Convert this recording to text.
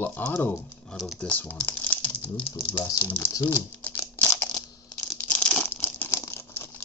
Auto out of this one. Blaster number 2.